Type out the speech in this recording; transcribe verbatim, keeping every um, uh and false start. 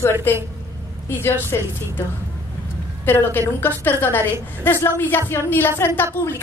Suerte. Y yo os felicito. Pero lo que nunca os perdonaré es la humillación ni la afrenta pública.